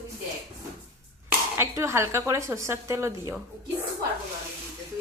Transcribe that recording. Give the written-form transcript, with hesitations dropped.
একটু হালকা করে সর্ষের তেলও দিও। কিচ্ছু পারবো না আমি দিতে। তুই।